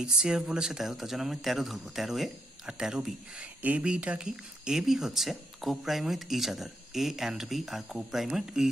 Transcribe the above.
HCF বলেছে 13, তার জন্য আমি 13 ধরবো, 13 এ আর 13 B. এ বিটা কি? এ বি হচ্ছে coprime with each other, A and B are coprime with.